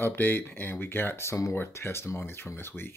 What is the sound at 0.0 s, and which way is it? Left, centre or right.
Speech, left.